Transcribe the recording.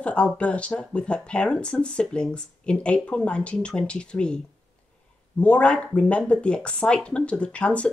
For Alberta with her parents and siblings in April 1923. Morag remembered the excitement of the